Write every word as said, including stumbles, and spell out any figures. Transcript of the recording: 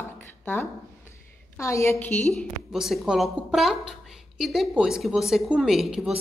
Tá? Aí, aqui, você coloca o prato e depois que você comer, que você